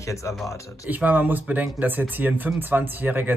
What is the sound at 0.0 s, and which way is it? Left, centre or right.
Speech, left.